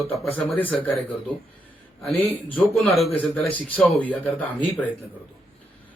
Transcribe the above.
तपासामध्ये सहकार्य करतो आणि जो कोण आरोपी असेल त्याला शिक्षा व्हावी याकरता आम्हीही प्रयत्न करतो.